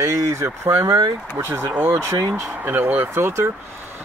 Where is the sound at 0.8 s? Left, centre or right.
Right.